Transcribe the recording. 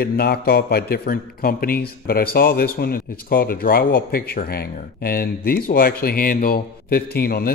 Get knocked off by different companies, but I saw this one. It's called a drywall picture hanger, and these will actually handle 15 on this.